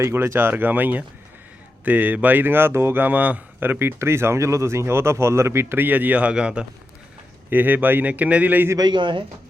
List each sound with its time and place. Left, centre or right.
0.0 s speech: right; by 6.7 s centre
7.5 s speech: right
8.8 s a man's voice: right